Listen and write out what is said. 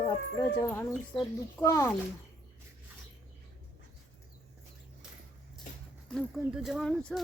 આપણે જવાનું છે દુકાન. દુકાન તો જવાનું છે.